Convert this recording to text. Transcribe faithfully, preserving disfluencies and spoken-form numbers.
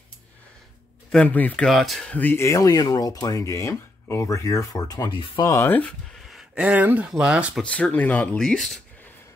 Then we've got the Alien role-playing game over here for twenty-five dollars. And last but certainly not least,